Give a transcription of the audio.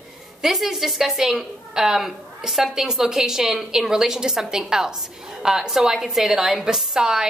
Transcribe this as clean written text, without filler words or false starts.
This is discussing something's location in relation to something else. So I could say that I'm beside